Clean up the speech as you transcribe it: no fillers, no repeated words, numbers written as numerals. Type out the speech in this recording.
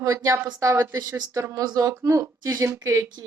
Дня поставити щось тормозок. Ну, ті жінки, які